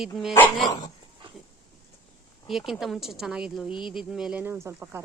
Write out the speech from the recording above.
ಇದ್ಮೇಲೆ, ಈಯಕ್ಕಿಂತ ಮುಂಚೆ ಚೆನ್ನಾಗಿದ್ಲು, ಈದಿದ ಮೇಲೇ ಒಂದು ಸ್ವಲ್ಪ.